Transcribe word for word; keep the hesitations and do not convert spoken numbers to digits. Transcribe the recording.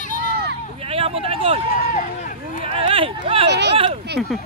Curi ayam pun tak gol. Curi ayam. Hey, hey, hey.